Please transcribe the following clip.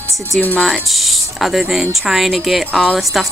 to do much other than trying to get all the stuff.